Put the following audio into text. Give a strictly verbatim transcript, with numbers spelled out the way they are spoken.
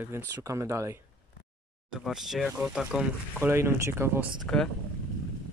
Więc szukamy dalej. Zobaczcie, jako taką kolejną ciekawostkę.